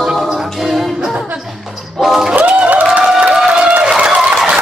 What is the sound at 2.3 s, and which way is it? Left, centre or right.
Music, right.